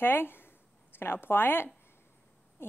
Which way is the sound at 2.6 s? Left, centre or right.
Left.